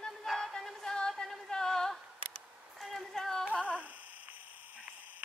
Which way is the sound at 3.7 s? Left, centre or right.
Right.